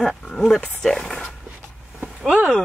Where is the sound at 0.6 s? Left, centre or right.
Centre.